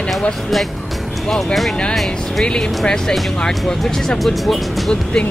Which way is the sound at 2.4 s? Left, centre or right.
Centre.